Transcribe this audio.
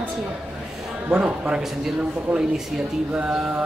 Bueno, para que se entienda un poco la iniciativa.